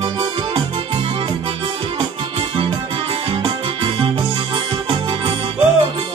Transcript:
Bom.